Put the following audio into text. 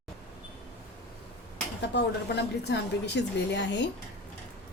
आता पावडर पण आपली छानपैकी शिजलेली आहे.